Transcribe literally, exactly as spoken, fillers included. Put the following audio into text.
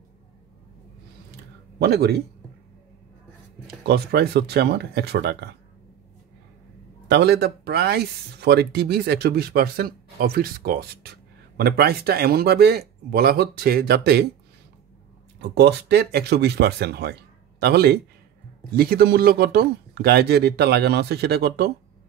মনে করি cost price হচ্ছে আমার একশো টাকা। তাহলে the price for a T V is একশো বিশ percent of its cost, মানে প্রাইসটা এমনভাবে বলা হচ্ছে যাতে কস্টের একশো বিশ পার্সেন্ট হয়। তাহলে লিখিত মূল্য কত? গায়ে যে রেটটা লাগানো আছে সেটা কত?